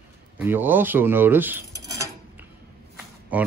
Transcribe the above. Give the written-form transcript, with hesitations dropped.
And you'll also notice on